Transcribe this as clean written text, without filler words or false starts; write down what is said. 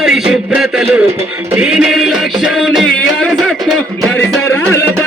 పరిశుభ్రత లోపం, నీ నిర్లక్ష్యం, నీ అలసత్వం, పరిసరాల.